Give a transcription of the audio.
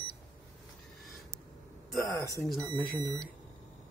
Ah, thing's not measuring the right.